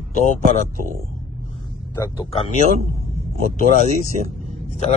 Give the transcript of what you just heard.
Todo para tu tractocamión, motor a diésel. Está la